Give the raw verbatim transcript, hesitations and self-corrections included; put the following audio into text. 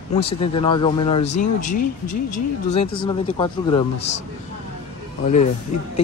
um e setenta e nove é o menorzinho de, de, de duzentos e noventa e quatro gramas. Olha aí. E tem